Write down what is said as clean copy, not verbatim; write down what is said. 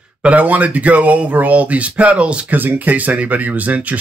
But I wanted to go over all these pedals because in case anybody was interested.